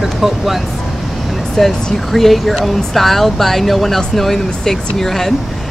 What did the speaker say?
A quote once, and it says, "You create your own style by no one else knowing the mistakes in your head."